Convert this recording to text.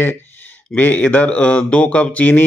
भी इधर 2 कप चीनी।